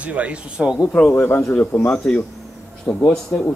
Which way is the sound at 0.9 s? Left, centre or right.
Left.